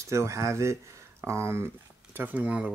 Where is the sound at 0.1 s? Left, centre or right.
Right.